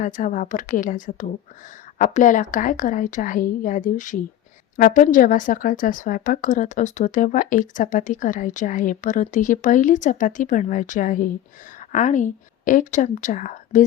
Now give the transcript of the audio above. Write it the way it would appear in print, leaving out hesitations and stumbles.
वापर केला जातो. आपल्याला काय करायचे आहे या दिवशी? आपण जेव्हा सकाळचा स्वयंपाक करत असतो तेव्हा एक चपाती करायची आहे, परंतु ही पहिली चपाती बनवायची आहे आणि एक चमचा.